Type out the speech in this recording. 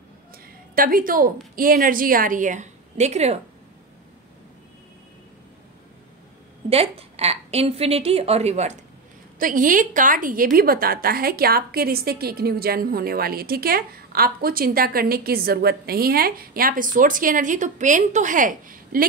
तभी तो ये एनर्जी आ रही है, देख रहे हो, डेथ, इन्फिनिटी और रिवर्थ। तो ये कार्ड ये भी बताता है कि आपके रिश्ते की एक न्यू जन्म होने वाली है, ठीक है। आपको चिंता करने की जरूरत नहीं है। यहाँ पे सोर्स की एनर्जी, तो पेन तो है, लेकिन।